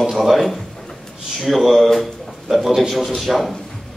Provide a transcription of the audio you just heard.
Travail, sur la protection sociale.